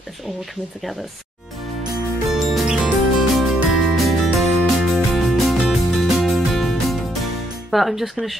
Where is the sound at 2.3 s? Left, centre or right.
Centre.